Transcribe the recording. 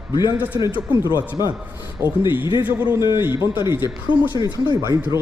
물량 자체는 조금 들어왔지만 근데 이례적으로는 이번 달에 이제 프로모션이 상당히 많이 들어가.